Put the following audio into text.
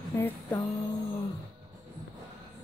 Ito.